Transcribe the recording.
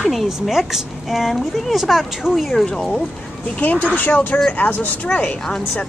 Pekingese mix, and we think he's about 2 years old. He came to the shelter as a stray on